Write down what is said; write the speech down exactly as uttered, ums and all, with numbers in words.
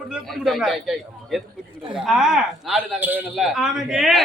கூட்டி கொடுங்க. எதுக்கு கூட்டி கொடுக்குறா? ஆ, நாடு நகரம் வேணும்ல. ஆமாங்க.